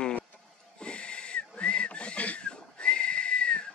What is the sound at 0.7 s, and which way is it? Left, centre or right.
Whistling, left.